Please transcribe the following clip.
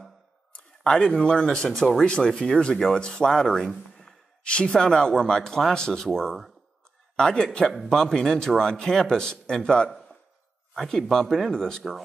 I didn't learn this until recently, a few years ago. It's flattering. She found out where my classes were. I kept bumping into her on campus and thought, I keep bumping into this girl.